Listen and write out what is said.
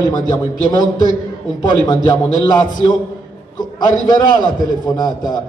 Li mandiamo in Piemonte, un po' li mandiamo nel Lazio. Arriverà la telefonata.